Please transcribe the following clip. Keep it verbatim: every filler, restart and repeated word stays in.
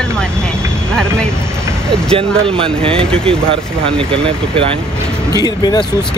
मन है घर में। जनरल मन है क्योंकि बाहर से बाहर निकलना है तो फिर आए गीर बिना शूज़ के।